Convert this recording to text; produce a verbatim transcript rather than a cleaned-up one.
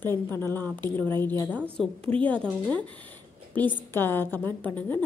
Explain பண்ணலாம் அப்படிங்கிற ஒரு ஐடியா தான். ஸோ புரியாதவங்க ப்ளீஸ் க கமெண்ட் பண்ணுங்கள்.